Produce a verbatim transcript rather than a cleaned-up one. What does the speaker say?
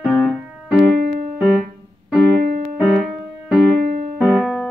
(no speech)